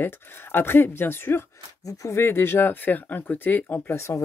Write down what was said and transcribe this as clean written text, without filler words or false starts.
Après, bien sûr, vous pouvez déjà faire un côté en plaçant